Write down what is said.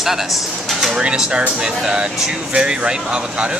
Tostadas. So we're going to start with two very ripe avocados.